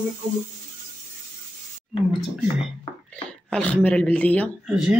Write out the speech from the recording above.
الخميره البلدية.